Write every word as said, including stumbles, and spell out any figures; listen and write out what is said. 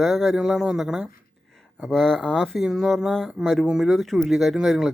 കാര്യങ്ങളാണ് വന്നേക്കണേ. അപ്പോൾ ആ സീൻ എന്ന് പറഞ്ഞാൽ മരുഭൂമിയിലൊരു ചുഴലിക്കാറ്റും കാര്യങ്ങളൊക്കെ.